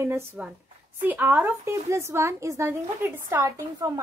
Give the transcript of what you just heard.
Minus 1. See, r of t plus 1 is nothing but it is starting from